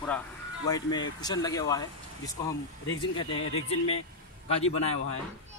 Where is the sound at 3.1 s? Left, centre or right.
Centre.